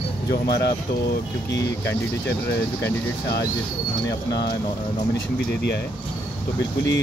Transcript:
जो हमारा अब तो क्योंकि कैंडिडेचर जो कैंडिडेट्स हैं आज उन्होंने अपना नॉमिनेशन भी दे दिया है, तो बिल्कुल ही।